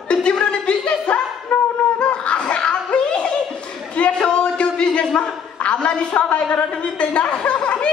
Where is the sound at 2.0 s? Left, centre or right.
Left.